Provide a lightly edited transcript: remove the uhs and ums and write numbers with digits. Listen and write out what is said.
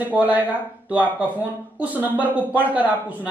Call आएगा तो आपका फोन उस नंबर को पढ़कर आपको सुना।